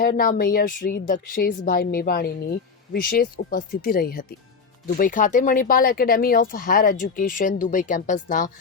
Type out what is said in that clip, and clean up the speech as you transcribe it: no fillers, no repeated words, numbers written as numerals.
શહેરના મેયર શ્રી દક્ષેશભાઈ મેવાણીની વિશેષ ઉપસ્થિતિ રહી હતી. દુબઈ ખાતે Manipal academy of higher education Dubai કેમ્પસના.